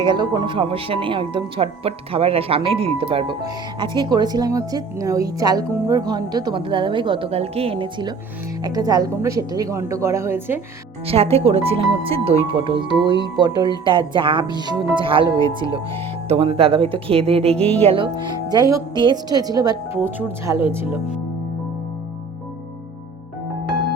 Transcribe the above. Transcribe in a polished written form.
গেলেও কোনো সমস্যা নেই, একদম ছটপট খাবার সামনেই দিয়ে দিতে পারবো। আজকে করেছিলাম হচ্ছে ওই চাল কুমড়োর ঘন্ট। তোমাদের দাদাভাই গতকালকেই এনেছিল একটা চাল কুমড়ো, সেটারই ঘন্ট করা হয়েছে। সাথে করেছিলাম হচ্ছে দই পটল। দই পটলটা যা ভীষণ ঝাল হয়েছিল, তোমাদের দাদাভাই তো খেয়ে দিয়ে রেগেই গেল। যাই হোক, টেস্ট হয়েছিল, বাট প্রচুর ঝাল হয়েছিল।